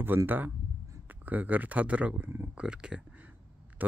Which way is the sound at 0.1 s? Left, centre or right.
Right.